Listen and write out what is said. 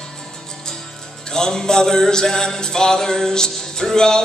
Come, mothers and fathers throughout.